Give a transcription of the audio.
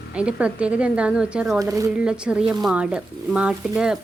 അതിന്റെ പ്രത്യേകത എന്താണെന്ന് വെച്ചാൽ റോഡരികിലുള്ള ചെറിയ മാട്ടിൽ.